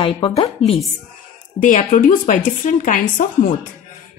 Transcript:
Type of the leaves. They are produced by different kinds of moth.